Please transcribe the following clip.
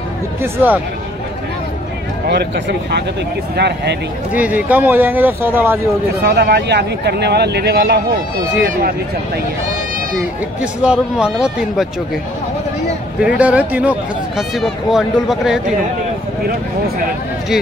21,000। और कसम खा के तो 21,000 है नहीं। जी जी, कम हो जाएंगे जब सौदाबाजी होगी तो। सौदाबाजी आदमी करने वाला लेने वाला हो तो जी आदमी चलता ही है। जी, 21,000 रुपये मांग रहा है तीन बच्चों के। ब्रीडर है तीनों, खस्सी वो अंडुल बकरे हैं तीनों। तीनों ठोस है। जी।